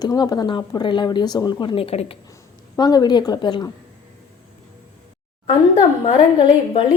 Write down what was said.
அப்போ தான் நான் போடுற எல்லா வீடியோஸும் உங்களுக்கு உடனே கிடைக்கும். வாங்க வீடியோக்குள்ளே போயிடலாம். அந்த மரங்களை வழி.